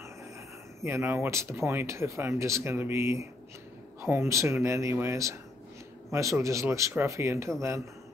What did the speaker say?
You know, what's the point if I'm just going to be home soon anyways? Might as well just look scruffy until then.